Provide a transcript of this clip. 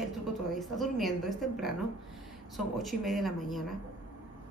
El turco todavía está durmiendo, es temprano, son 8:30 de la mañana.